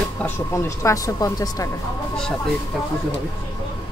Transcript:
550 টাকা। 550 টাকা। এর সাথে একটা কুচি হবে।